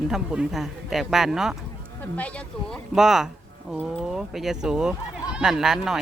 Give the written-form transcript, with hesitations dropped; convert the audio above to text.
ทำบุญค่ะ แตกบ้านเนาะ ไปยะโส บ่โอ้ไปยโสนั่นร้านหน่อย